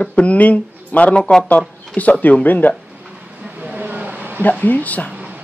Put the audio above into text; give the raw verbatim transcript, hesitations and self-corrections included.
Bening, marno kotor, isok diombe ndak? Ndak bisa.